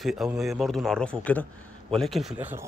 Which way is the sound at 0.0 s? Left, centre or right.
Centre.